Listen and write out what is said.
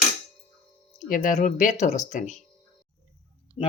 ಇದು ರುಬ್ಬೆ ತೋರಿಸ್ತೀನಿ.